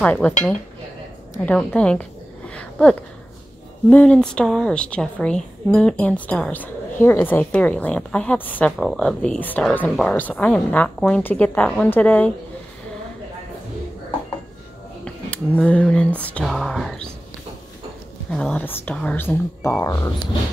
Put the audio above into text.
Light with me. I don't think. Look, moon and stars, Jeffrey. Moon and stars. Here is a fairy lamp. I have several of these stars and bars, so I am not going to get that one today. Moon and stars. I have a lot of stars and bars.